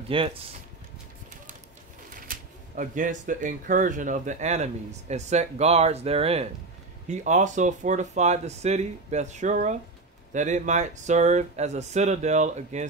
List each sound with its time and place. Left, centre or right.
0.1 s speech: right
2.0 s speech: right